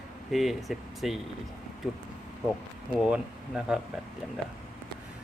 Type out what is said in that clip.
ที่ 14.6 โวลต์นะครับ แบตเตรียมเด้อ